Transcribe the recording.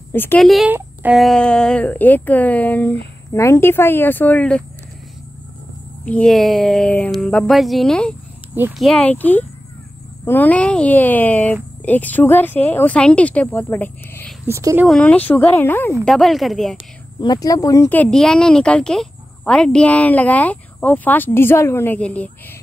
इसके लिए एक 95 इयर्स ओल्ड ये बब्बा जी ने ये किया है कि उन्होंने ये एक शुगर से, वो साइंटिस्ट है बहुत बड़े, इसके लिए उन्होंने शुगर है ना डबल कर दिया है। मतलब उनके डीएनए निकल के और एक डीएनए लगाया है वो फास्ट डिजॉल्व होने के लिए।